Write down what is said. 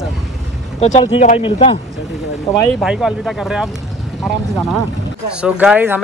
तो चल ठीक है भाई, मिलते हैं। तो भाई को अलविदा कर रहे हैं आप, आराम से जाना। हाँ। सो गाइस हमें।